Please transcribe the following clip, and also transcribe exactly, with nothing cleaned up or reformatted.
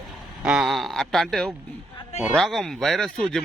ఆ, అట్లా అంటే రోగం వైరస్.